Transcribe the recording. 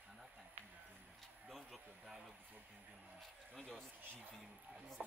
And that time come dey bring am. Don't drop your dialogue before bringing money. Don't just give him.